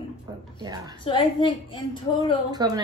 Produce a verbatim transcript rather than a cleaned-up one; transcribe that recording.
Yeah. So I think in total. twelve.